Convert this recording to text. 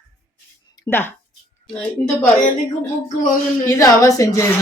இந்தா இந்த பாரு. எதுக்கு புக்கு வாங்கணும்? இது அவ செஞ்சது.